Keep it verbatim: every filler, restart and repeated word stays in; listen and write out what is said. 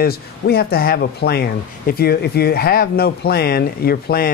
Is we have to have a plan. If you if you have no plan, your plan.